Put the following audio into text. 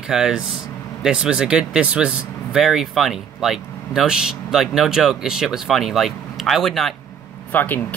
Because this was very funny. Like, no joke, this shit was funny. Like, I would not fucking